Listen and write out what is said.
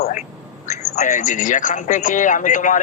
জি জি, এখান থেকে আমি তোমার।